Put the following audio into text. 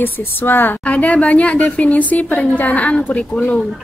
Siswa. Ada banyak definisi perencanaan kurikulum.